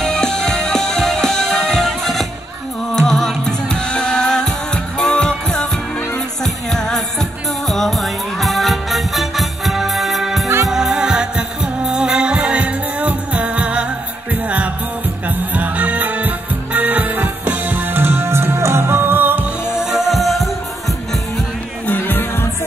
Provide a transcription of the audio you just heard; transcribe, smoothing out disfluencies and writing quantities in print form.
ก่อนจะ ลาขอคำสัญญาสักหน่อย ว่าจะคอยแล้วหา เวลาพบกัน ชั่วโมง มีเวลา